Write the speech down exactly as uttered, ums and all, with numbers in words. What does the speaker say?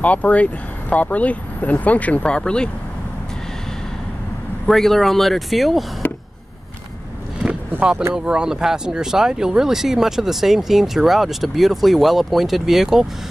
Operate properly and function properly. Regular unleaded fuel. And popping over on the passenger side, you'll really see much of the same theme throughout, just a beautifully well-appointed vehicle.